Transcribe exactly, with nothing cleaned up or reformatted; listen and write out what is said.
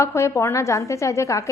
হয়ে পর্ণা জানতে চায় যে কাকে।